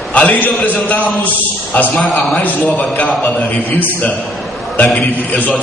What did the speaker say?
Além de apresentarmos a mais nova capa da revista da grife Exotic.